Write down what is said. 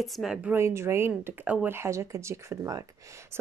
تسمع brain drain، ديك أول حاجة كتجيك في دماغك.